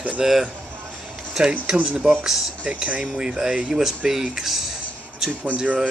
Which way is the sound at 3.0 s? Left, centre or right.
Centre.